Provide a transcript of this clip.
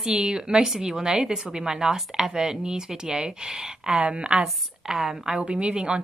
Most of you will know, this will be my last ever news video, as I will be moving on.